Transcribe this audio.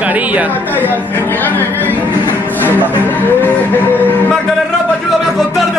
Mascarilla. Magda de Rap, ayúdame a contar de